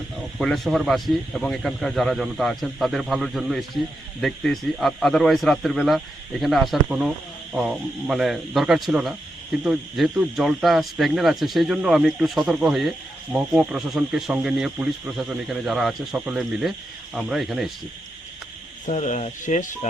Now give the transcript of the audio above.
কৈলাসহরবাসী এবং এখানকার যারা জনতা আছেন তাদের ভালোর জন্য এসেছি, দেখতে এসেছি। আদারওয়াইজ রাত্রের বেলা এখানে আসার কোনো মানে দরকার ছিল না, কিন্তু যেহেতু জলটা স্ট্যাগনেন্ট আছে সেই জন্য আমি একটু সতর্ক হয়ে মহকুমা প্রশাসনকে সঙ্গে নিয়ে পুলিশ প্রশাসন এখানে যারা আছে সকলে মিলে আমরা এখানে এসেছি। স্যার, শেষ।